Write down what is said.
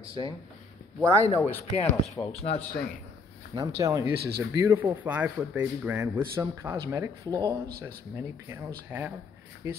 Sing. What I know is pianos, folks, not singing. And I'm telling you, this is a beautiful 5-foot baby grand with some cosmetic flaws, as many pianos have. It's